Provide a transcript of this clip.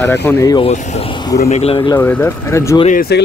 আর এখন এই অবস্থা, পুরো মেঘলা মেঘলা ওয়েদার। একটা জোরে এসে গেলে।